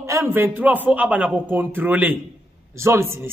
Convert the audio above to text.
M23 faut abana kocontrôler zone.